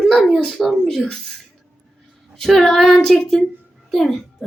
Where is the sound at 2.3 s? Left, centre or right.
Centre.